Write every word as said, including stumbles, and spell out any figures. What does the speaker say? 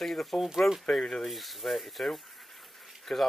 See the full growth period of these thirty-two, because